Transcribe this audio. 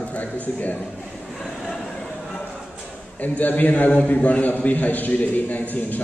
Practice again. And Debbie and I won't be running up Lehigh Street at 8:19.